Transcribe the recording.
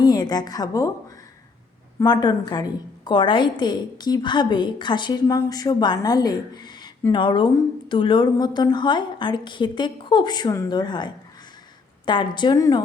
বানিয়ে দেখাবো mutton curry. কড়াইতে কিভাবে খাসির মাংস বানালে নরম তুলোর মতন হয় আর খেতে খুব সুন্দর হয়। তার জন্য।